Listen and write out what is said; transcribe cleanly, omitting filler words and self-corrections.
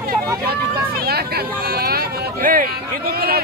Hei, itu kenapa?